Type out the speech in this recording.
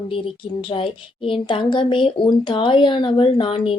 கொண்டிருக்கின்றாய். என் தங்கமே, உன் தாயானவள் நான்.